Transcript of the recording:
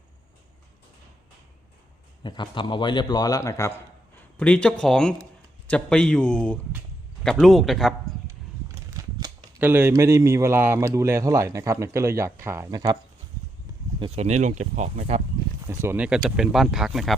นะครับทำเอาไว้เรียบร้อยแล้วนะครับพอดีเจ้าของจะไปอยู่ กับลูกนะครับ ก็เลยไม่ได้มีเวลามาดูแลเท่าไหร่นะครับเนี่ยก็เลยอยากขายนะครับ ในส่วนนี้ลงเก็บของนะครับ ในส่วนนี้ก็จะเป็นบ้านพักนะครับ